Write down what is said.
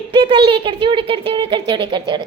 తల్లి, ఇక్కడ చూడు, ఇక్కడ చూడు, ఇక్కడ చూడు, ఇక్కడ చూడు.